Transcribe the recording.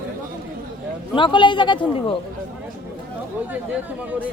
নকল এই জায়গায় থুন দিব।